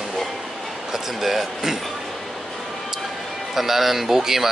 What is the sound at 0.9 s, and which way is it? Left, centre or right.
Speech, centre.